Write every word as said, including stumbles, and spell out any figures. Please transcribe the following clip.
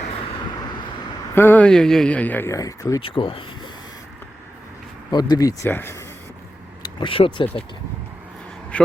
Ай-яй-яй-яй-яй, Кличко. От дивіться, от що це таке? Що